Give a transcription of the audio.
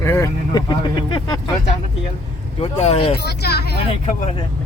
મને નો ભાવે એવું. ચોચા નથી યાર. ચોચા હે. મને ખબર છે.